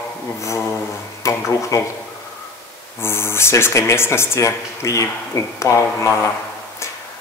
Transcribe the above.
Он рухнул в сельской местности и упал на